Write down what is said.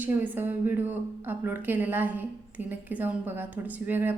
शेवईचा video upload केलेला आहे, ती नक्की जाऊन बघा. थोडीशी वेगळ्या.